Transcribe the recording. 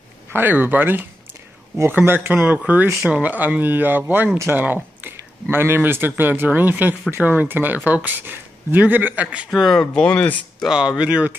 Hi everybody, welcome back to another creation on the vlogging channel. My name is Nick Manzoni. Thank you for joining me tonight, folks. You get an extra bonus video.